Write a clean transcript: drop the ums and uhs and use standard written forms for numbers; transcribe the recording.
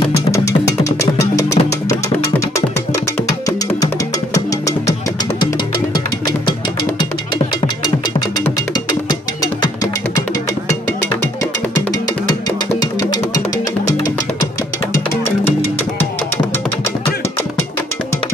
(no speech)